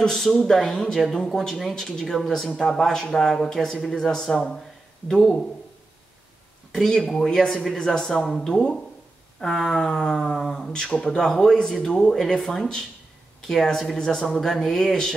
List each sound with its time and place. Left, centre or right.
0.0 s speech: centre
6.7 s speech: centre